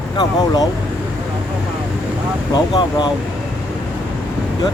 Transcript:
ข้าวเผาเหลา เหลาข้าวเรา